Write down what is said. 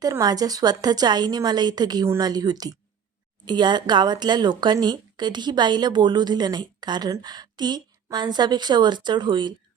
तर माझ्या स्वतःच्या आईने मला इथं घेऊन आली होती. या गावातल्या लोकांनी कधीही बाईला बोलू दिलं नाही, कारण ती माणसापेक्षा वरचढ होईल.